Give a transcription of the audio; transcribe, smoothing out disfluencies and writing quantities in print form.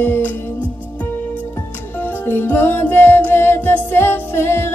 ללמוד בבית הספר.